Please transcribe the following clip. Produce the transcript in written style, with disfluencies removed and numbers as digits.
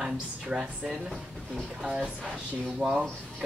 I'm stressing because she won't.